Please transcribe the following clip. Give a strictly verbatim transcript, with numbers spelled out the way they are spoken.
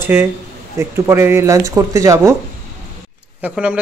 আছে, একটু পরে লাঞ্চ করতে যাব। এখন আমরা।